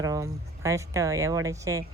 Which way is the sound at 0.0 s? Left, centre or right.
Centre.